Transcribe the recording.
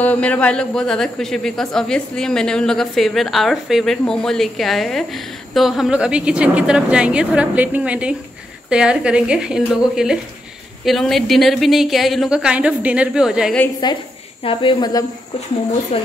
तो मेरा भाई लोग बहुत ज़्यादा खुश है because obviously मैंने उन लोगों का favourite, our favourite momo लेके आए हैं। तो हम लोग अभी किचन की तरफ जाएंगे, थोड़ा प्लेटिंग वेटिंग तैयार करेंगे इन लोगों के लिए। ये लोग ने डिनर भी नहीं किया है, इन लोगों का kind of dinner भी हो जाएगा इस साइड। यहाँ पे मतलब कुछ मोमोज।